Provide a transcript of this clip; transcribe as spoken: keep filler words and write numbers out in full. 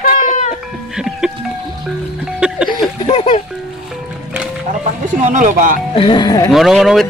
Harapanku sih ngono lho, Pak. Ngono-ngono wit.